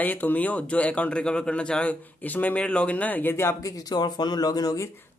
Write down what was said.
ये तुम ही हो जो अकाउंट रिकवर करना चाह रहे हो। इसमें मेरे लॉगिन ना, यदि आपके किसी और फोन में लॉगिन होगी।